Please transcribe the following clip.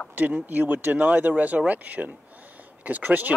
You would deny the resurrection? Because Christians.